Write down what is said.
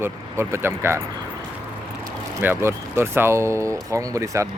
รถปลดประจำการ แบบรถเช่าของบริษัท